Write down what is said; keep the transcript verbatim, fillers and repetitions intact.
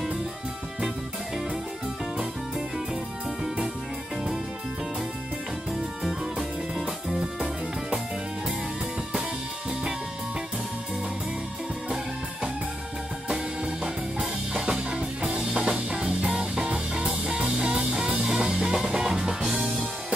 (no speech)